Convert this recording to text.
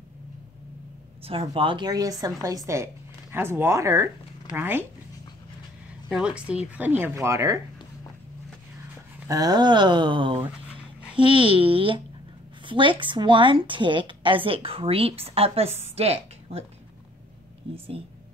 So our bog area is someplace that has water, right? There looks to be plenty of water. Oh, he flicks one tick as it creeps up a stick. Look, you see?